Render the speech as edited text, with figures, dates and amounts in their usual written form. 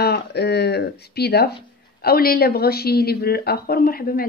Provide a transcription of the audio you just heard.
سبيداف، او الا بغاو شي livreur آخر مرحبا.